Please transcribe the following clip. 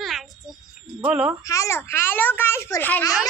बोलो। Hello hello guys बोलो। Hello.